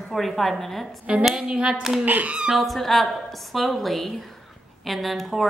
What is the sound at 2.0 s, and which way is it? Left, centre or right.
Speech, right.